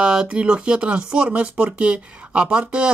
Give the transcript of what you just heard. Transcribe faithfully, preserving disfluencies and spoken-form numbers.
Trilogía Transformers, porque aparte de